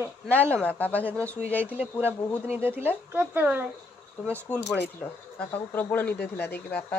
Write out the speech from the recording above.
ନା ଲୋ ମା, ବାପା ସେଦିନ ଶୋଇ ଯାଇଥିଲେ, ପୁରା ବହୁତ ନିଦ ଥିଲା। କେତେବେଳେ? ତୁମେ ସ୍କୁଲ ପଳେଇଥିଲ, ବାପାକୁ ପ୍ରବଳ ନିଦ ଥିଲା। ଦେଇକି ବାପା।